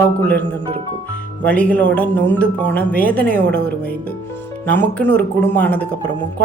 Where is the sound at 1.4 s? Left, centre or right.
Centre.